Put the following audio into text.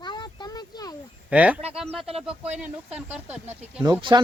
તમે ક્યાં આવ્યા? હે? આપણા ગામમાં તો લગભગ કોઈને નુકસાન કરતો જ નથી. કેમ કે નુકસાન.